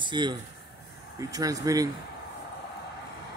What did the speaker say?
To be transmitting.